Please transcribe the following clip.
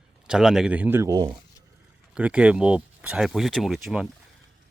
잘라내기도 힘들고, 그렇게 뭐 잘 보실지 모르겠지만.